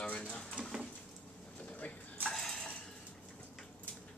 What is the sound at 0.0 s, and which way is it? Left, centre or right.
Drawer open or close, left.